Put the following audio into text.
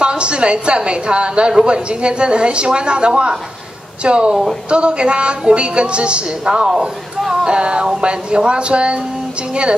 方式来赞美他。那如果你今天真的很喜欢他的话，就多多给他鼓励跟支持。然后，我们铁花村今天的。